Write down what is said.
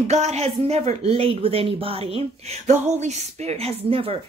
God has never laid with anybody. The Holy Spirit has never